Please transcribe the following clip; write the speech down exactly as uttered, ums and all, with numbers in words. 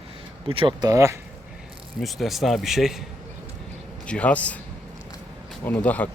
Bu çok daha müstesna bir şey. Cihaz. Onu da hak.